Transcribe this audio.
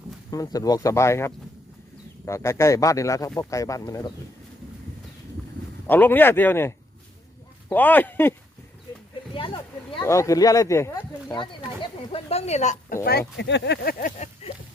มันสะดวกสบายครับ ก็ใกล้ๆบ้านนี่แหละครับบ่ไกลบ้านมันนะดอก เอาลงเนี่ยเดียวนี่ โอ้ย ขึ้นเลี้ยรถขึ้นเลี้ย เอาขึ้นเรือเลยสิ เออขึ้นเลี้ยนี่ล่ะเฮ็ดให้เพิ่นเบิ่งนี่ล่ะไป